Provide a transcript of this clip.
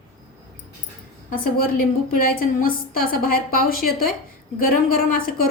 असं वर लिंबू पिळायचं आणि मस्त असा बाहेर पाऊस येतोय, गरम गरम असं करून.